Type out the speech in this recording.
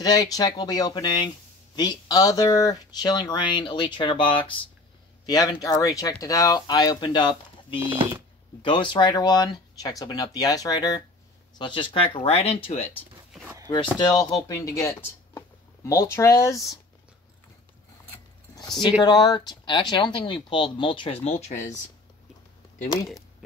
Today, Check will be opening the other Chilling Reign Elite Trainer box. If you haven't already checked it out, I opened up the Ghost Rider one. Check's opening up the Ice Rider. So let's just crack right into it. We're still hoping to get Moltres, Secret Art. Actually, I don't think we pulled Moltres. Did we?